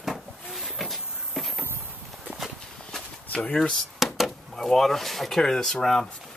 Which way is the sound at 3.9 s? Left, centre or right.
Centre.